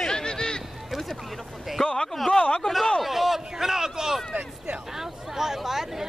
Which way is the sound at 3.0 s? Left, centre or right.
Centre.